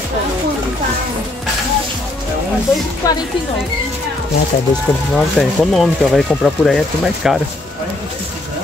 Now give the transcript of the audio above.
2,49. Ah, tá, 2,49, tá econômica. Vai comprar por aí, é tudo mais caro.